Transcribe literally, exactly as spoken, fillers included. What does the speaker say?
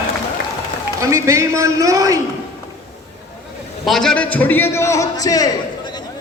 আমি বেঈমান নই। বাজারে ছড়িয়ে দেওয়া হচ্ছে।